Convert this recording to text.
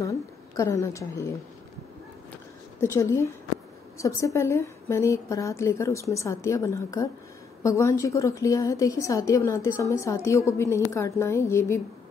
स्नान कराना चाहिए। तो चलिए, सबसे पहले मैंने एक परात लेकर उसमें सातिया बनाकर भगवान जी को रख लिया है। देखिए, सातिया बनाते समय सातियों को भी नहीं काटना है, ये भी।